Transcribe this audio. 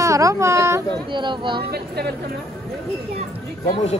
Au revoir. Au revoir. Vamos.